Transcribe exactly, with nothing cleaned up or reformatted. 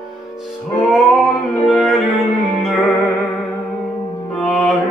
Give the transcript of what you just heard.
설레는 내 마음.